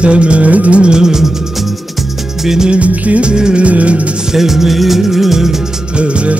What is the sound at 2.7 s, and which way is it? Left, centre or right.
Music, right.